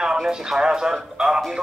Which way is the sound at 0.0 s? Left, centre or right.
Centre.